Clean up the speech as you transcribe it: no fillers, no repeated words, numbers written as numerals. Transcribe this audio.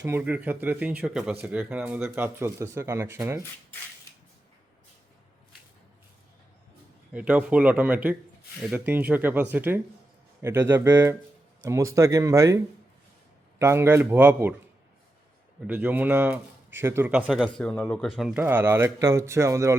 মুরগির ক্ষেত্রে 300 ক্যাপাসিটি। এখানে আমাদের কাজ চলতেছে কানেকশনের। এটাও ফুল অটোমেটিক, এটা 300 ক্যাপাসিটি। এটা যাবে মুস্তাকিম ভাই, টাঙ্গাইল ভুয়াপুর, এটা যমুনা সেতুর কাছাকাছি ওনার লোকেশনটা। আর আরেকটা হচ্ছে আমাদের।